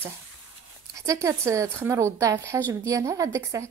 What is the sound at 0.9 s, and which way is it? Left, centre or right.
Speech, centre.